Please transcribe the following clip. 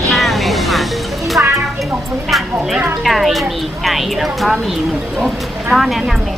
มากเลยค่ะ เล็กไก่มีไก่แล้วก็มีหมู ก็แนะนำเลย